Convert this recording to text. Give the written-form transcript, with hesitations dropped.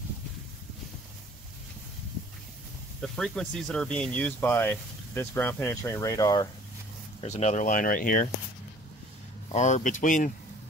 The frequencies that are being used by this ground penetrating radar, there's another line right here, are between